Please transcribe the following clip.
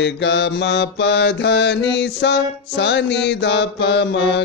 ग म प ध नि सा सा नि ध प म।